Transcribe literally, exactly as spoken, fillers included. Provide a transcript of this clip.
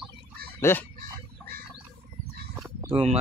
ले। तू।